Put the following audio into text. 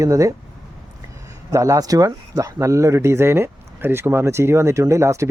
ചെയ്യുന്നത്. Last one, നല്ലൊരു ഡിസൈന്. ഹരീഷ് കുമാറിന് ചിരി വന്നിട്ടുണ്ട്. ലാസ്റ്റ്.